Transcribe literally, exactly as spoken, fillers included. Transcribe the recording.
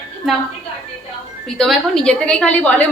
না, প্রীতম এখন নিজে থেকেই খালি বলে।